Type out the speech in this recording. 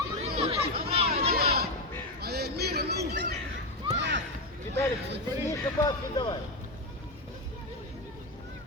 Віталік, сильніше пас віддавай.